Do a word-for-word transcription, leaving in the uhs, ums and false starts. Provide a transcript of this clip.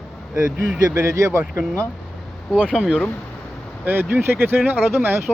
E, Düzce Belediye Başkanı'na ulaşamıyorum. E, dün sekreterini aradım en son.